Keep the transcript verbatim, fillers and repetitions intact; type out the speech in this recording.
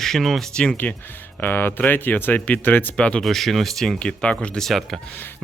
Товщину стінки. Е, Третій, оцей під тридцять п'яту товщину стінки, також десятка.